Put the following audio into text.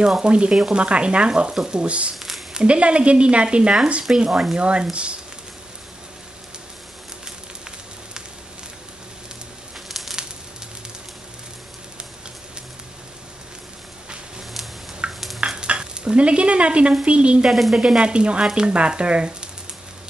Kung hindi kayo kumakain ng octopus. And then, lalagyan din natin ng spring onions. Pag nalagyan na natin ng filling, dadagdagan natin yung ating butter.